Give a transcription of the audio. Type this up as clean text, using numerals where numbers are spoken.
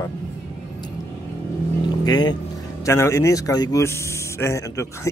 Oke, channel ini sekaligus untuk